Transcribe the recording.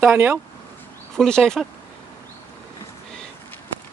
Daniel, voel eens even.